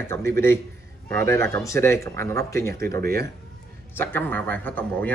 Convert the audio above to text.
Cổng DVD. Và đây là cổng CD, cổng analog chơi nhạc từ đầu đĩa. Sắt cắm mạ vàng hết toàn bộ nha.